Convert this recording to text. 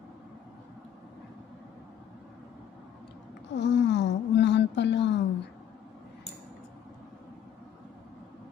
Ah, unahan pa lang.